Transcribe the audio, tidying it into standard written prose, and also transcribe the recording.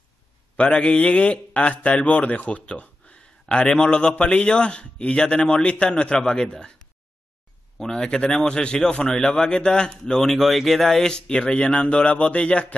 Para que llegue hasta el borde justo. Haremos los dos palillos y ya tenemos listas nuestras baquetas. Una vez que tenemos el xilófono y las baquetas, lo único que queda es ir rellenando las botellas.